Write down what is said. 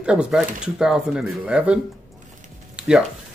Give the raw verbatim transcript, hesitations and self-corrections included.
That was back in two thousand eleven. Yeah.